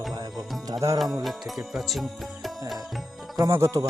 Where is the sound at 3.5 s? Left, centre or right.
Right.